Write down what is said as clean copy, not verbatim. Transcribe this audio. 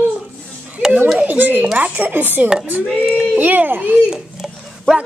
Luigi, raccoon suit. Yeah.